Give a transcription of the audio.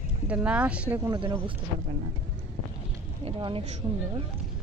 এটা না আসলে কোনোদিনও বুঝতে পারবে না। এটা অনেক সুন্দর।